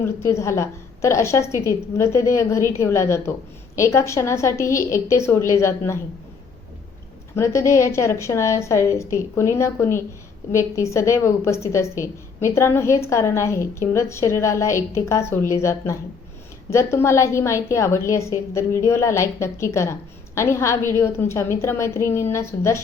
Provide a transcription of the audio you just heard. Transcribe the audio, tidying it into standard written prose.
मृत्यू झाला तर अशा स्थितीत मृतदेह घरी ठेवला जातो. एका क्षणासाठीही एकटे सोडले जात नाही. मृतदेहाच्या रक्षणासाठी कोणी ना कोणी व्यक्ती सदैव उपस्थित असते. मित्रांनो, हेच कारण आहे की मृत शरीराला एकटे का सोडले जात नाही. जर तुम्हाला ही माहिती आवडली असेल तर व्हिडिओला लाईक नक्की करा आणि हा व्हिडिओ तुमच्या मित्रमैत्रिणींना सुद्धा.